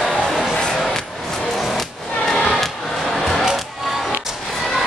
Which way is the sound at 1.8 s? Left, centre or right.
Centre.